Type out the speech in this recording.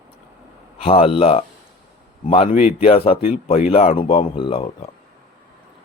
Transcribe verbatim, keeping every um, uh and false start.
हा हल्ला मानवी इतिहासातील पहिला अणुबॉम्ब हल्ला होता.